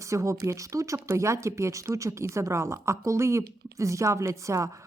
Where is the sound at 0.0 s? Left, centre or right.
Right.